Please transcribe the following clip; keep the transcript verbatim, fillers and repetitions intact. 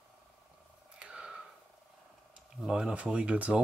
Liner verriegelt sauber.